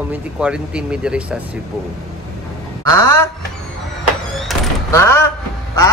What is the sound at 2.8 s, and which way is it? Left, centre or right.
Speech, centre.